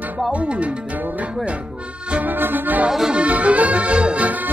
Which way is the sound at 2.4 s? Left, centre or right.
Right.